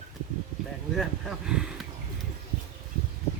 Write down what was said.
แบ่งเลือดครับ